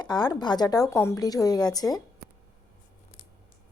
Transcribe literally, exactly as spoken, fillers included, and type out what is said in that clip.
আর ভাজাটাও complete হয়ে গেছে।